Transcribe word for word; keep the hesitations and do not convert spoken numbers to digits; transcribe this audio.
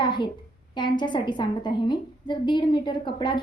आहेत त्यांच्यासाठी सांगत आहे मी. जर दीड मीटर कपडा.